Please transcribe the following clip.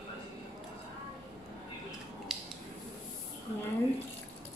Ayan.